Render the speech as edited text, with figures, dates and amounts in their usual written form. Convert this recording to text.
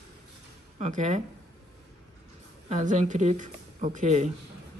Okay, and then click OK.